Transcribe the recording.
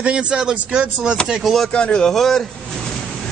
Everything inside looks good, so let's take a look under the hood.